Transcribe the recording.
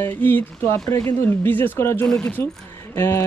ঈদ, তো আপনারা কিন্তু বিজনেস করার জন্য কিছু।